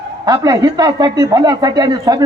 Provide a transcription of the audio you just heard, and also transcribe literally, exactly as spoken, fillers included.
आपल्या हितासाठी, भल्यासाठी आणि स्वाभिमान.